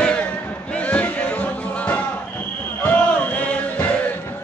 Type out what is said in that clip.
Les gilets jaunes sont là. Olé, lé.